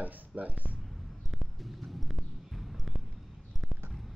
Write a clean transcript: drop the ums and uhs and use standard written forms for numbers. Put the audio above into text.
Nice, nice.